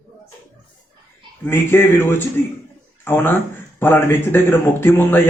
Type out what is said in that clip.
మీకే విలువ వచ్చింది. అవునా? పలానా వ్యక్తి దగ్గర ముక్తి ఉందయ్యా.